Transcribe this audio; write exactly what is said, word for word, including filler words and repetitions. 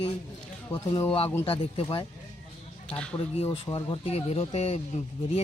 প্রথমে ও আগুনটা দেখতে পায়, তারপরে গিয়ে ও শোয়ার ঘর থেকে বেরোতে বেরিয়ে।